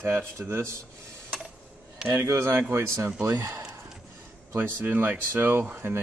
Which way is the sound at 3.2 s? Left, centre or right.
Right.